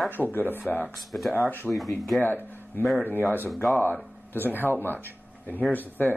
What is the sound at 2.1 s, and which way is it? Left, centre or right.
Speech, left.